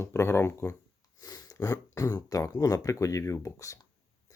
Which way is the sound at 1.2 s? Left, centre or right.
Left.